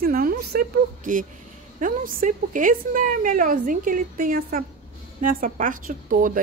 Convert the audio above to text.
Não, não sei porquê. Eu não sei porquê. Esse não é melhorzinho que ele tem essa nessa parte toda.